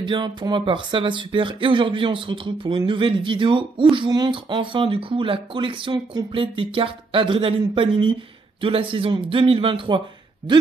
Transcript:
Bien, pour ma part, ça va super et aujourd'hui on se retrouve pour une nouvelle vidéo où je vous montre enfin du coup la collection complète des cartes Adrenaline Panini de la saison 2023.